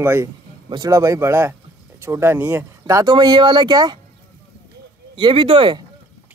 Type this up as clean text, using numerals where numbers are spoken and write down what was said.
ये बछड़ा भाई बड़ा है, छोटा नहीं है। दांतों में ये वाला क्या है? ये भी दो है।